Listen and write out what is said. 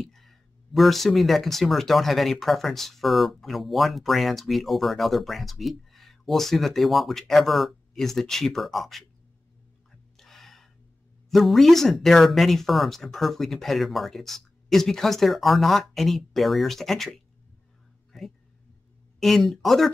We're assuming that consumers don't have any preference for one brand's wheat over another brand's wheat. We'll assume that they want whichever is the cheaper option. The reason there are many firms in perfectly competitive markets is because there are not any barriers to entry. Okay? In other